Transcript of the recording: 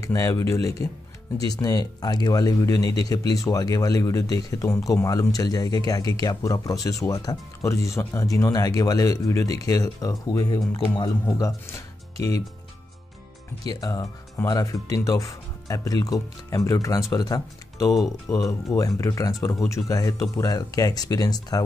एक नया वीडियो लेके। जिसने आगे वाले वीडियो नहीं देखे प्लीज़ वो आगे वाले वीडियो देखे तो उनको मालूम चल जाएगा कि आगे क्या पूरा प्रोसेस हुआ था। और जिन्होंने आगे वाले वीडियो देखे हुए हैं उनको मालूम होगा कि हमारा 15 अप्रैल को एम्ब्रियो ट्रांसफ़र था, तो वो एम्ब्रियो ट्रांसफ़र हो चुका है। तो पूरा क्या एक्सपीरियंस था।